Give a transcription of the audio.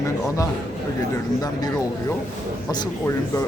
Ana ögelerinden biri oluyor. Asıl oyunda.